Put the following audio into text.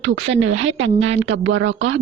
ถูกเสนอให้แต่งงานกับวะรอกอฮ์